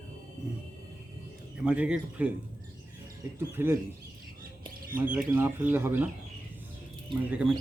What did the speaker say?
এই মাটিটাকে একটু ফেলে দিই, একটু ফেলে দিই। মাটিটাকে না ফেললে হবে না। মাটিটাকে আমি।